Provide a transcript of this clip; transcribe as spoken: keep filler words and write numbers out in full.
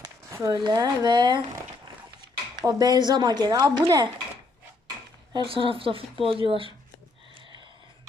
Şöyle ve o Benzema gene. Aa, bu ne? Her tarafta futbolcu var.